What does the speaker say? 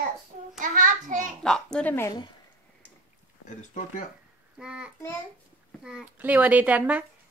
Jeg har tænkt. Nå, nu er det Malle. Er det stort dyr? Nej. Men. Nej. Lever det i Danmark?